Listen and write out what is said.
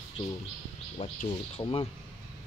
ជួងបាច់ជួងធំណា។